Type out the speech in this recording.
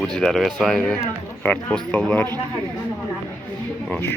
Goodiler vesaire. Kartpostallar.